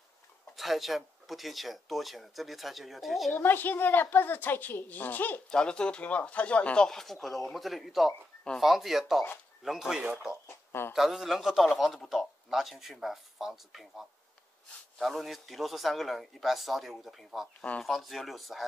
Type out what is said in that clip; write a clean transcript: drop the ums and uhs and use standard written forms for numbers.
拆迁不贴钱，多钱的，这里拆迁要贴钱。我们现在呢不是拆迁，以前。假如这个平房拆迁一到户口的，我们这里遇到房子也到，人口也要到。假如是人口到了，房子不到，拿钱去买房子平房。假如你比如说三个人，112.5的平方，你房子只有60，还。